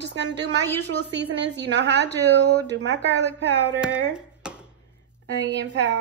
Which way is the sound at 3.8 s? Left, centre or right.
Centre.